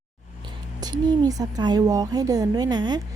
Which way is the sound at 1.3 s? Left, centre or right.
Centre.